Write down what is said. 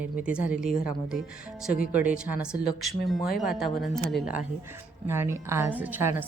निर्मिती झालेली घरामध्ये. सगळीकडे छान असं लक्ष्मीमय वातावरण झालेलं आहे आणि आज छान असं.